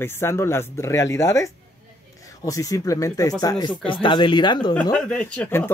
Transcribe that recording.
Pesando las realidades o si simplemente está delirando, ¿no? De hecho.